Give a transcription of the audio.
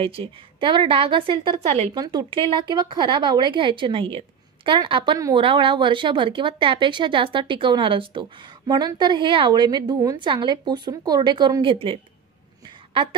त्यावर डाग असेल तर चालेल, पण तुटलेला किंवा खराब आवळे घ्यायचे नाहीयेत, कारण आपण मोरावळा वर्षभर किंवा त्यापेक्षा जास्त टिकवणार असतो. म्हणून तर हे आवळे मी धुवून चांगले पुसून कोरडे करून घेतलेत. आता.